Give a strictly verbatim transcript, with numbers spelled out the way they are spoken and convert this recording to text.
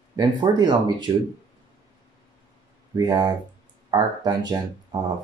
Then for the longitude, we have arctangent of